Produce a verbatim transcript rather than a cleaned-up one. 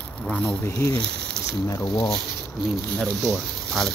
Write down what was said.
Around over here, it's a metal wall. I mean, metal door. Pilot.